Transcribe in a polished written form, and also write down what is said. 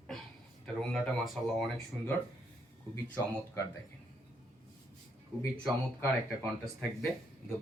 এটার ওড়নাটা মাশাআল্লাহ অনেক সুন্দর, খুবই চমৎকার। দেখেন খুবই চমৎকার একটা কন্ট্রাস্ট থাকবে।